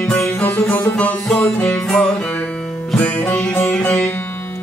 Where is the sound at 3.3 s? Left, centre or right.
Left.